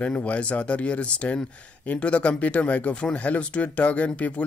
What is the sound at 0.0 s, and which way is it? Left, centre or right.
Speech, left.